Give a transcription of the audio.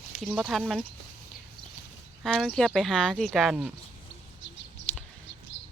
กินบ่ทันมัน หาลางเที่ยไปหาที่กัน